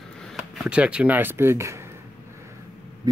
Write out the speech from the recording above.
Protect your nice big